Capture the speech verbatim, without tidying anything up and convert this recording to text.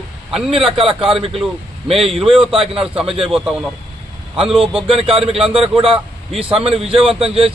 అన్ని రకాల కార్మికులు మే ఇరవయో తారీఖు నాడు సమ్మె చేయబోతా ఉన్నారు. అందులో బొగ్గుగని కార్మికులందరూ కూడా ఈ సమ్మెను విజయవంతం చేసి.